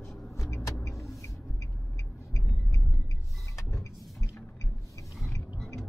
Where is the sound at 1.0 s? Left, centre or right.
Left.